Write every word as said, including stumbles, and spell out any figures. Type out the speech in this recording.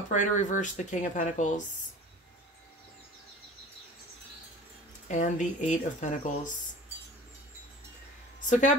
Upright or reverse, the King of Pentacles and the Eight of Pentacles. So Capricorn,